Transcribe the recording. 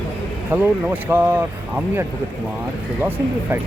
Hello, নমস্কার, আমি advocate Kumar, Los Angeles.